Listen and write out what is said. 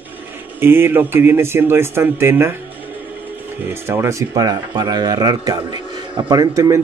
Y lo que viene siendo esta antena, ahora sí para agarrar cable. Aparentemente.